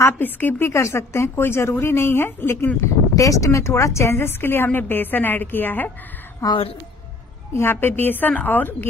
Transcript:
आप स्किप भी कर सकते हैं, कोई ज़रूरी नहीं है, लेकिन टेस्ट में थोड़ा चेंजेस के लिए हमने बेसन ऐड किया है। और यहाँ पे बेसन और